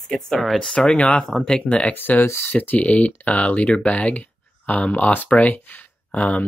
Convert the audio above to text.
Get started. All right, starting off, I'm taking the Exos 58 liter bag, Osprey.